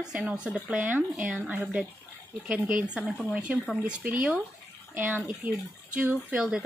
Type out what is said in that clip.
and also the plant, and I hope that you can gain some information from this video. And if you do feel that